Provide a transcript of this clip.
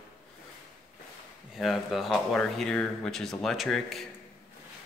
You have the hot water heater, which is electric.